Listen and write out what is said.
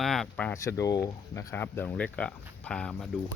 มากปลาชะโดนะครับเดี๋ยวลุงเล็กก็พามาดู